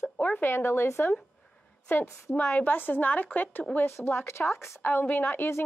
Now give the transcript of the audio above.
or vandalism. Since my bus is not equipped with black chalks, I will be not using